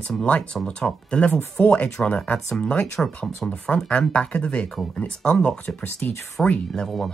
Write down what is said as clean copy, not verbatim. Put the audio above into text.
Some lights on the top. The level 4 Edgerunner adds some nitro pumps on the front and back of the vehicle, and it's unlocked at Prestige 3 level